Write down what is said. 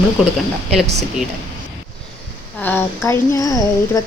കൊടുക്കണ്ട ഇലക്ട്രിസിറ്റിയുടെ. കഴിഞ്ഞ.